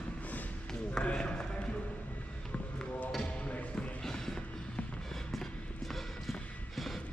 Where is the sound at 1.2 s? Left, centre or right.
Left.